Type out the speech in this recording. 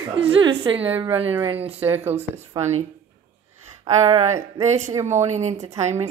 You should have seen her running around in circles. It's funny. All right, there's your morning entertainment.